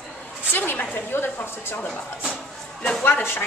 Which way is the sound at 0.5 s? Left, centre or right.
Left.